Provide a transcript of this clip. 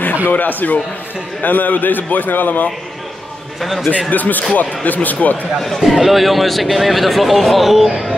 No ratio. En dan hebben we deze boys nog allemaal. Dit is mijn squad, dit is mijn squad. Hallo jongens, ik neem even de vlog over van Roel.